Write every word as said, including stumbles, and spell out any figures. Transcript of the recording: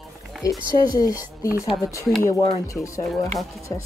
It says is these have a two-year warranty, so we'll have to test.